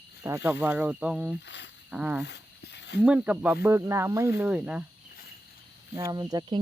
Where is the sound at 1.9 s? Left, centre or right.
Centre.